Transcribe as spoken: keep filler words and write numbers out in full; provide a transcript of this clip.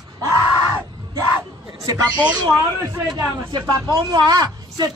Ah, c'est pas pour moi, monsieur, dame, c'est pas pour moi. C'est